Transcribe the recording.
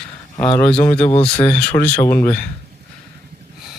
আর ওই জমিতে বলছে সরিষা বুনবে।